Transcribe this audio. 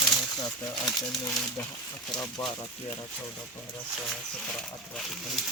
6, 7, 8, 9, 10, 11, 12, 13, 14, 15, 16, 17, 18, 19.